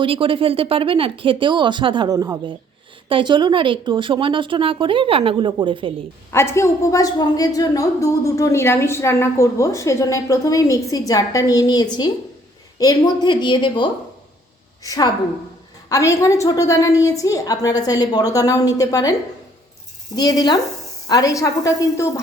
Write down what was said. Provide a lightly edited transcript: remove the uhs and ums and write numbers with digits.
তৈরি করে ফেলতে পারবেন আর খেতেও অসাধারণ হবে। তাই চলুন আর একটু সময় নষ্ট না করে রান্নাগুলো করে ফেলি। আজকে উপবাস ভঙ্গের জন্য দুটো নিরামিষ রান্না করব, সেজন্য প্রথমেই মিক্সির জারটা নিয়ে নিয়েছি। এর মধ্যে দিয়ে দেব সাবু। আমি এখানে ছোট দানা নিয়েছি, আপনারা চাইলে বড় দানাও নিতে পারেন। দিয়ে দিলাম। আর এই সাবুটা কিন্তু